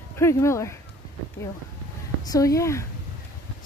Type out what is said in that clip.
Craig Miller. Yo. So yeah.